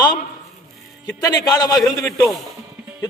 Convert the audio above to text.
நாம் இத்தனை காலமாக இருந்து விட்டோம்.